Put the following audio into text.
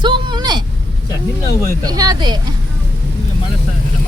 ಸುಮ್ಮನೆ. ನಿನ್ನೆ ಹೋಗ್ಬೋದಿತ್ತಲ್ಲ. ಅದೇ. ಮಳೆ.